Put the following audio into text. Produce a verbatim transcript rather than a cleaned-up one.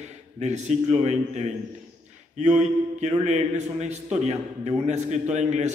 Del ciclo veinte veinte. Y hoy quiero leerles una historia de una escritora inglesa.